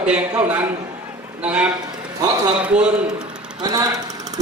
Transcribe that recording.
แดงเท่านั้น นะครับ ขอขอบคุณคณะ